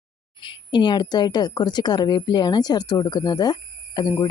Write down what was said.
ഇനി അടുത്തായിട്ട് കുറച്ച് കറിവേപ്പിലയാണ് ചേർത്ത് കൊടുക്കുന്നത്. അതും കൂടി.